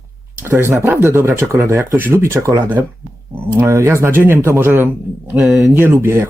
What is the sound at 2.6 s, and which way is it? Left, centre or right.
Speech, right.